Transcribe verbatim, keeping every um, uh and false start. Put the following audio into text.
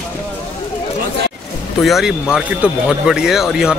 तो यार ये मार्केट तो बहुत बड़ी है और यहाँ।